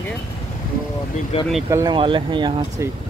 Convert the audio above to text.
तो अभी घर निकलने वाले हैं यहाँ से।